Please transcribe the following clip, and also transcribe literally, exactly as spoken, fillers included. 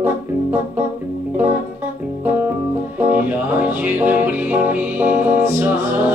Ja gjelbri.